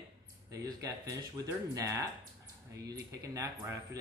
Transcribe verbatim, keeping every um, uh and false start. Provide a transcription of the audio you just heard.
They just got finished with their nap. I usually take a nap right after.